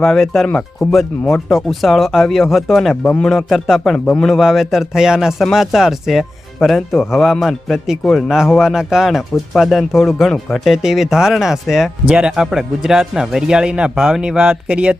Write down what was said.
વાવેતરમાં ખૂબ જ મોટો ઉછાળો આવ્યો હતો અને બમણો કરતાં પણ બમણું વાવેતર થયાના સમાચાર છે, પરંતુ હવામાન પ્રતિકૂળ ના હોવાના કારણે ઉત્પાદન થોડું ઘણું ઘટે તેવી ધારણા છે. જ્યારે આપણે ગુજરાતના વરિયાળીના ભાવની વાત કરીએ.